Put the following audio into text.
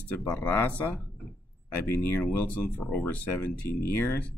Barraza. I've been here in Wilson for over 17 years.